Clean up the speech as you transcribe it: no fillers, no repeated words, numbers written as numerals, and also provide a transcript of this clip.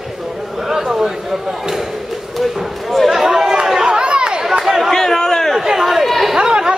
Again, Holly! Another one, Holly!